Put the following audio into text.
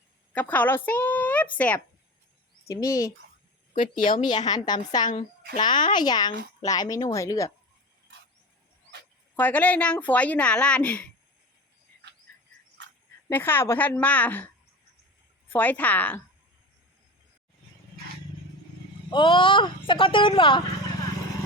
กับข้าวเราแซ่บแซ่บ จะมี ก๋วยเตี๋ยวมีอาหารตามสั่งหลายอย่างหลายเมนูให้เลือก ข่อยก็เลยนั่งฝอยอยู่หน้าร้าน แม่ค้าบ่ทันมา ฝอยถ่า โอ้สกอตื่นบ่